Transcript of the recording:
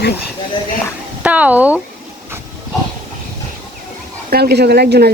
তাও কালকে সকালে একজন।